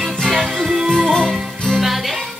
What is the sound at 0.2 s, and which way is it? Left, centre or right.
Music, centre.